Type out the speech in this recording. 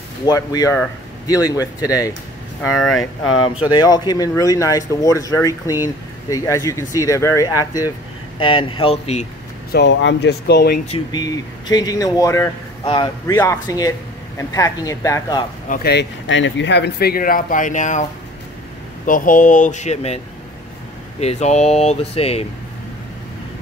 What we are dealing with today. All right, so they all came in really nice. The water's very clean. As you can see, they're very active and healthy. So I'm just going to be changing the water, re-oxing it, and packing it back up, okay? And if you haven't figured it out by now, the whole shipment is all the same.